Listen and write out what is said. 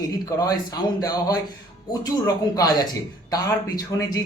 Edit করা হয়, sound দেওয়া হয়, প্রচুর রকম কাজ আছে। তার পিছনে যে